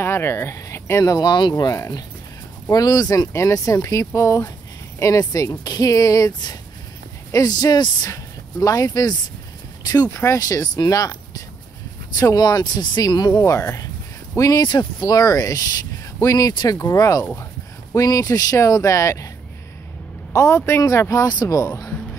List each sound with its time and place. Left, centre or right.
0.0 s speech: left
1.0 s speech: left
2.7 s speech: left
3.3 s speech: left
5.2 s speech: left
7.3 s speech: left
8.1 s speech: left
10.1 s speech: left
12.2 s speech: left
13.5 s speech: left
14.6 s speech: left
20.3 s speech: left
21.6 s speech: left